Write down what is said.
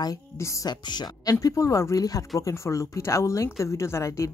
Deception. And people were really heartbroken for Lupita. I will link the video that I did.